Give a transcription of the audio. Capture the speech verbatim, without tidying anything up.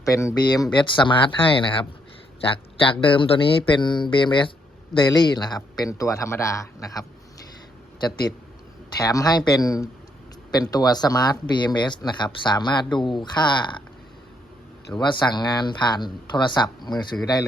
เป็น BMS Smart ให้นะครับ จากจากเดิมตัวนี้เป็น BMS Daily นะครับ เป็นตัวธรรมดานะครับ จะติดแถมให้เป็นเป็นตัว Smart BMS นะครับ สามารถดูค่า หรือว่าสั่งงานผ่านโทรศัพท์มือถือได้เลย